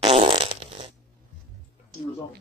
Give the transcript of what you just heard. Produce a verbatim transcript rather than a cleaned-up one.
Result.